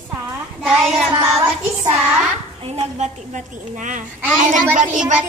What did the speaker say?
Dahil ang bawat isa ay nagbati-bati na. Ay nagbati-bati.